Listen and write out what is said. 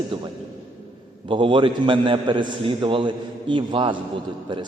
Бо говорить, мене переслідували і вас будуть переслідувати.